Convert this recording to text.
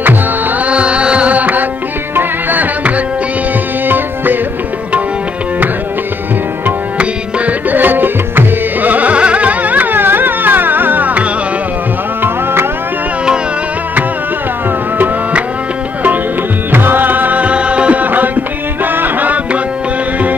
अल्लाह की रहमत से मोहम्मद की नजर से। अल्लाह की रहमत।